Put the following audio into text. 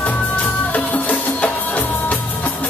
(no speech)